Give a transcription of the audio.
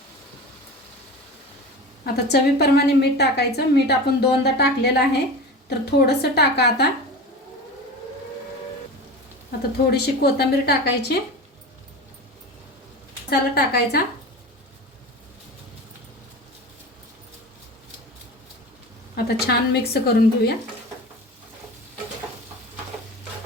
आता चवीप्रमाणे मीठ टाकायचं. मीठ आपण दोनदा टाकलेलं आहे, तर थोडंसं टाका आता. आता थोडीशी कोथिंबीर टाकायची, मसाला टाकायचा. आता छान मिक्स करून घेऊया.